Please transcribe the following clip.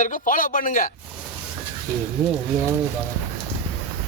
Follow பண்ணுங்க. என்ன ஒன்று.